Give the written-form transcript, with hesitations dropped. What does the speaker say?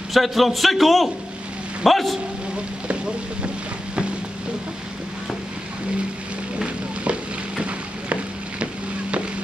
Przed front szyku! Marsz!